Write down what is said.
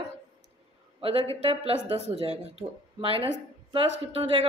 और इधर कितना है +10 हो जाएगा, तो माइनस प्लस कितना हो जाएगा?